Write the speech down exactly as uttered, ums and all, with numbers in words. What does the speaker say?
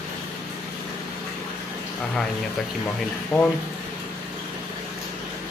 A rainha tá aqui morrendo de fome.